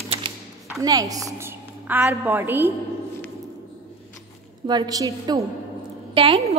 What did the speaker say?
Next, our body, worksheet 2. 10.